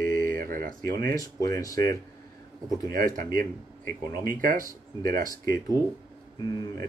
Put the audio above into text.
Relaciones, pueden ser oportunidades también económicas de las que tú